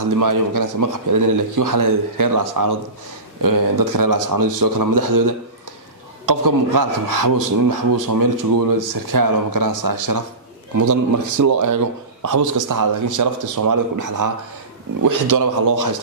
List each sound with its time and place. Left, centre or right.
0.2 s speech: right